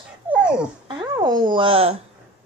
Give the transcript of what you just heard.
Ow!